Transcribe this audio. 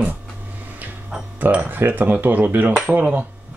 Так, это мы тоже уберем в сторону.